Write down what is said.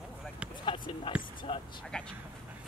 That's a nice touch. I got you.